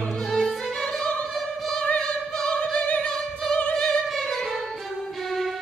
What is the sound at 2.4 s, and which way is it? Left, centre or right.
Opera, left.